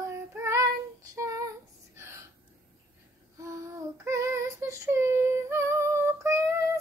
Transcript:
Branches. Oh, Christmas tree, oh, Christmas.